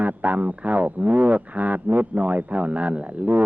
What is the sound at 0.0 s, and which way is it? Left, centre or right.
Speech, right.